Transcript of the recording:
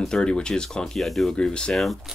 30, which is clunky. I do agree with Sam.